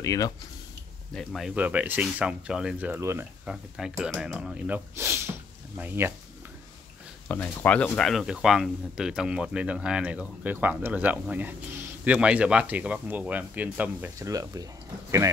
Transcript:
Inox. Đấy, máy vừa vệ sinh xong cho lên rửa luôn này. Các cái tay cửa này nó là inox, máy Nhật. Con này khóa rộng rãi luôn, cái khoang từ tầng 1 lên tầng 2 này có cái khoảng rất là rộng thôi nhé. Riêng máy rửa bát thì các bác mua của em yên tâm về chất lượng, vì cái này.